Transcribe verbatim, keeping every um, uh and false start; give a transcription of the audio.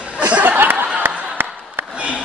We